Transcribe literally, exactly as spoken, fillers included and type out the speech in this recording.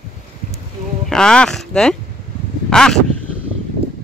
Ах, да? Ах!